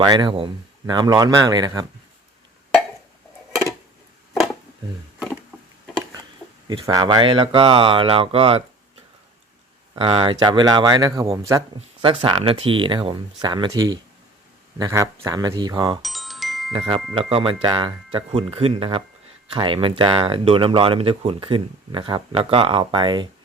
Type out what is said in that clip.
ไว้นะครับผมน้ำร้อนมากเลยนะครับ ปิดฝาไว้แล้วก็เราก็ จับเวลาไว้นะครับผมสัก3 นาทีนะครับผม3 นาที นะครับ3 นาทีพอ นะครับ แล้วก็มันจะขุ่นขึ้นนะครับ ไข่มันจะโดนน้ำร้อนแล้วมันจะขุ่นขึ้นนะครับ แล้วก็เอาไป